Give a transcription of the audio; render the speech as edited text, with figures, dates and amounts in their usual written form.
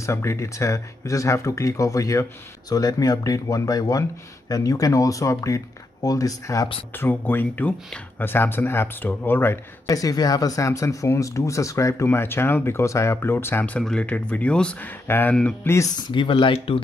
Update, it's you just have to click over here. So let me update one by one, and you can also update all these apps through going to Samsung App Store. All right guys, if you have a Samsung phones, do subscribe to my channel because I upload Samsung related videos, and please give a like to